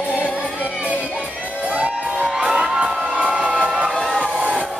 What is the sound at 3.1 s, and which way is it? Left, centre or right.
Crowd, right.